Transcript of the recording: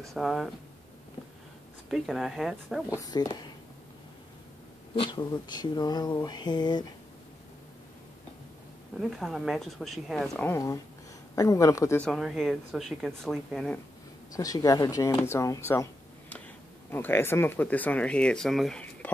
Side. Speaking of hats, that will fit. This will look cute on her little head. And it kind of matches what she has on. I think I'm going to put this on her head so she can sleep in it, since she got her jammies on. So, okay, so I'm going to put this on her head. So I'm going to